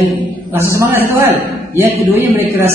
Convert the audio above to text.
Rasa semangat satu hal. Yang keduanya, mereka rasa